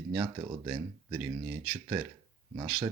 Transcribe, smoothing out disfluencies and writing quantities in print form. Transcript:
Відняти 1 дорівнює 4. Наша